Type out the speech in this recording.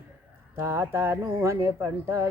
తాతను అనే పంట.